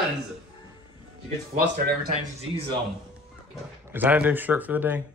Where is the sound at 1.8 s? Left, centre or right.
Right.